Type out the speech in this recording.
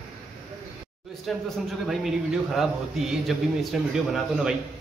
तो इस टाइम तो समझो कि भाई मेरी वीडियो ख़राब होती है, जब भी मैं इस टाइम वीडियो बनाता हूँ ना भाई।